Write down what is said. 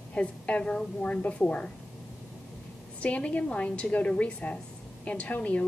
has ever worn before. Standing in line to go to recess, Antonio